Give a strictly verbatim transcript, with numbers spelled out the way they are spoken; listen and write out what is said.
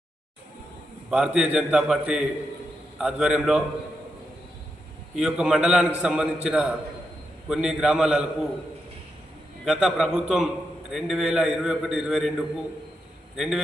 Bharatiya Janata party ఆధ్వర్యంలో ఈ యొక్క మండలానికి సంబంధించిన కొన్ని గ్రామాలకు గత ప్రభుత్వం రెండు వేల ఇరవై ఒకటి ఇరవై రెండుకు రెండు.